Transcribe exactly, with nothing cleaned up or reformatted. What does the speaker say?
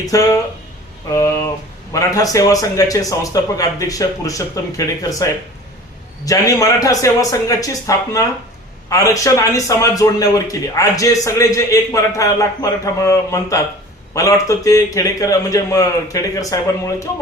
इथं अ, मराठा सेवा संघाचे संस्थापक अध्यक्ष पुरुषोत्तम खेडेकर साहेब, ज्यांनी मराठा सेवा संघाची स्थापना आरक्षण आणि समाज जोडण्यावर केली. आज जे सगळे जे एक मराठा लाख मराठा म- म्हणतात, मला वाटतं ते खेडेकर म्हणजे म- खेडेकर साहेबांमुळे किंवा.